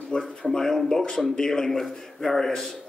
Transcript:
From my own books and dealing with various